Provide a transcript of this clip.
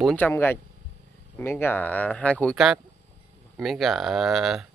400 gạch, mấy cả hai khối cát, mấy cả.